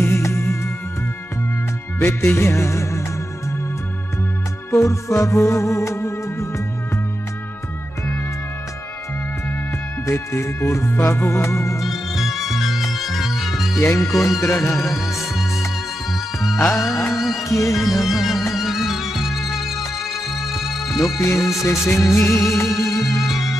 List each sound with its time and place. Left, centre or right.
0.0 s music: left
2.0 s music: left
4.6 s music: left
10.0 s music: left
11.8 s music: centre
13.8 s music: left
14.7 s music: centre
17.4 s music: left
17.7 s music: centre
21.4 s speech: centre
22.0 s music: left
23.2 s music: centre